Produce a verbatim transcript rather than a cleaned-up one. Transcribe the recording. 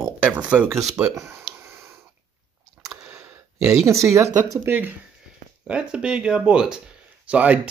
Ever focus, but yeah, you can see that that's a big, that's a big uh, bullet. So I